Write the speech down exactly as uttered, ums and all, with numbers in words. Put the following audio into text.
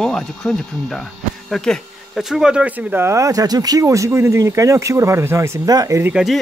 아주 큰 제품입니다. 이렇게 자, 출고하도록 하겠습니다. 자, 지금 퀵 오시고 있는 중이니까요. 퀵으로 바로 배송하겠습니다. 엘이디까지.